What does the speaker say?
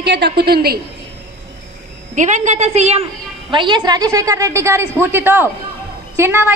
దక్కుతుంది. దివంగత CM YS Rajasekhar Reddy గారి స్ఫూర్తితో చిన్న